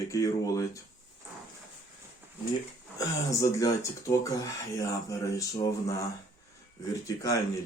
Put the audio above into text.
Який рулить. І задля Тіктока я перейшов на вертикальні.